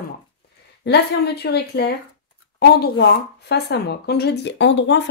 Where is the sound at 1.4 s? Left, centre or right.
Left.